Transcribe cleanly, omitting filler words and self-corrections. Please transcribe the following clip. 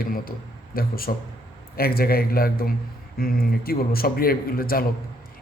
মতো। দেখো সব এক জায়গায় এগুলা একদম কি বলবো, সব এগুলো জালক।